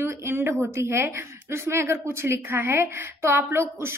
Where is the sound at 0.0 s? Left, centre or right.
Right.